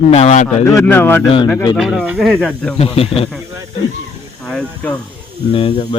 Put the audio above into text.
ના વાટે. દૂધ ના વાટે, નકર તો હમણાં બે જાત જમવા. હા, એ જ કહું. ને જો.